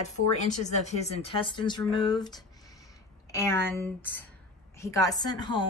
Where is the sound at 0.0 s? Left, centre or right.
Left.